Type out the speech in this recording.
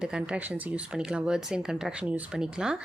இந்த contractions use பண்ணிக்கலாம், words in contraction use பண்ணிக்கலாம்.